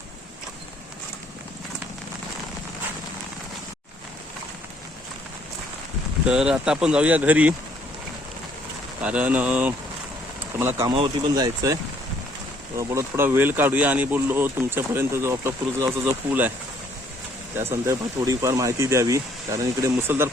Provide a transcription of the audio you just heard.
तर आता आपण जाऊया घरी, कारण मला कामावरती पण जायचं आहे. बोलत थोडा वेळ काढूया आणि बोललो तुमच्यापर्यंत जो आपला फुरुसगावचा जो पूल आहे त्या संदर्भात थोडीफार माहिती द्यावी, कारण इकडे मुसळधार.